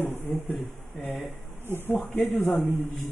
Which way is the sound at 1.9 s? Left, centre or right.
Left.